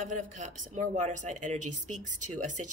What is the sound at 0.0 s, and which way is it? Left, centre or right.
Speech, right.